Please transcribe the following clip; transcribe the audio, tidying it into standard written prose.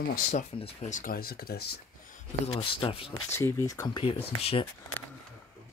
So much stuff in this place, guys. Look at this. Look at all the stuff. Like TVs, computers and shit.